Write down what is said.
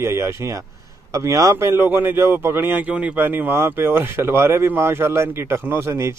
अय्याशियाँ। अब यहाँ पे इन लोगों ने जो वो पगड़ियाँ क्यों नहीं पहनी वहाँ पे, और शलवारें भी माशाल्लाह इनकी टखनों से नीचे।